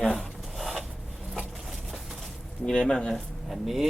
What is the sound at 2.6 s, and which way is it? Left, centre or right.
Speech, centre.